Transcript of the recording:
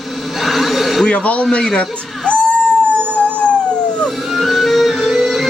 We have all made it.